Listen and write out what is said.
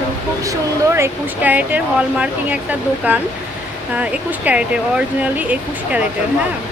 খুব সুন্দর 21 ক্যারেটের হলমার্কিং একটা দোকান, 21 ক্যারেটের, অরিজিনালি 21 ক্যারেটের। হ্যাঁ।